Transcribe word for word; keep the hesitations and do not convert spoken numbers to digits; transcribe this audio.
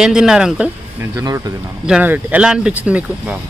ఏం తిన్నారు అంకుల్? నేను జొన్న రొట్టె తిన్నాను. జొన్న రొట్టె ఎలా అనిపించింది మీకు? బాగుంది.